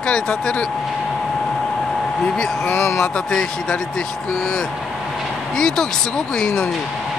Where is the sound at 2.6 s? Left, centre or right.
Left.